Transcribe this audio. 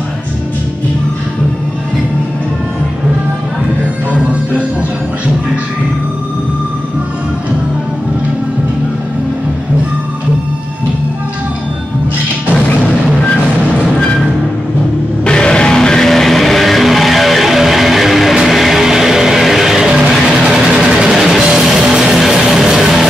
Boneless pistols and Whistle Dixie.